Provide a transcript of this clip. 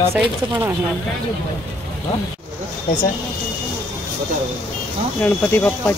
साईडचं पण आहे. कैसा है? गणपती बाप्पाची.